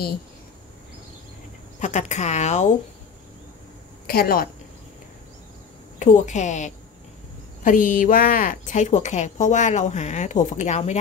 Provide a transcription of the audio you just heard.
ผักกาดขาว แครอท ถั่วแขก พอดีว่าใช้ถั่วแขกเพราะว่าเราหาถั่วฝักยาวไม่ได้